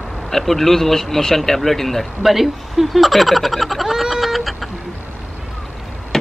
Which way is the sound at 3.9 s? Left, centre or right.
Centre.